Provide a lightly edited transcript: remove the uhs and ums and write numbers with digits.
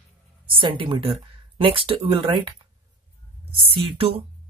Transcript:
centimeter. Next we will write C2.